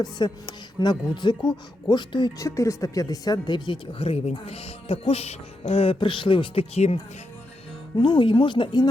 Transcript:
Все на гудзику коштують 459 гривень. Також прийшли ось такі, ну і можна і на